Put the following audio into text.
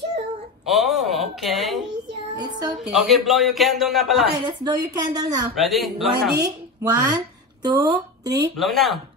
Oh, okay. It's okay. Okay, blow your candle na pala. Okay, let's blow your candle now. Ready? Blow now. Ready? 1, 2, 3. Blow now.